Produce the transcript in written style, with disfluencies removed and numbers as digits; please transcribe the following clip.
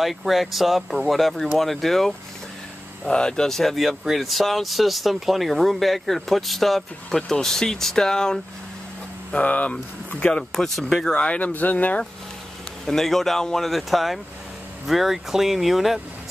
Bike racks up or whatever you want to do. It does have the upgraded sound system, plenty of room back here to put stuff. You can put those seats down. You got to put some bigger items in there, and they go down one at a time. Very clean unit.